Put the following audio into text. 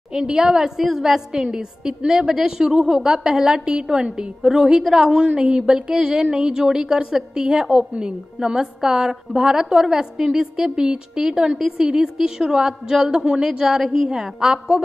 India versus West Indies, इतने बजे शुरू होगा पहला T20। Rohit Rahul नहीं बल्कि ये नई जोड़ी कर सकती है ओपनिंग। नमस्कार, भारत और वेस्टइंडीज के बीच T20 series की शुरुआत जल्द होने जा रही है। आपको।